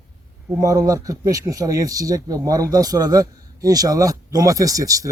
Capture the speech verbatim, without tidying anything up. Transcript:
Bu marullar kırk beş gün sonra yetişecek ve maruldan sonra da inşallah domates yetiştirecek.